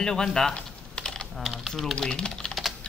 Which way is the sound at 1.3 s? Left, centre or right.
Centre.